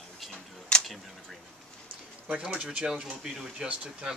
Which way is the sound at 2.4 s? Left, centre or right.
Right.